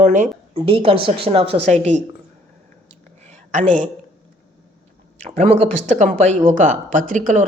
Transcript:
Deconstruction of society అనే ప్రముఖ పుస్తకంపై ఒక పత్రికలో.